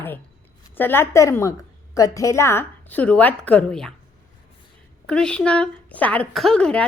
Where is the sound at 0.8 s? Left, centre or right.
Centre.